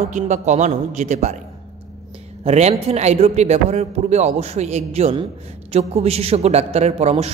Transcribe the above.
কিংবা কমানো যেতে পারে। র্যামফেন আইড্রপটি ব্যবহারের পূর্বে অবশ্যই একজন চক্ষু বিশেষজ্ঞ ডাক্তারের পরামর্শ।